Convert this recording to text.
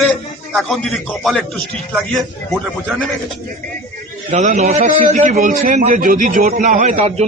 এখন তিনি কপালে একটু স্টিচ লাগিয়ে ভোটের প্রচারে নেমে গেছে। দাদা, নওশাদ সিদ্দিকী বলছেন যে যদি জোট না হয় তার জন্য।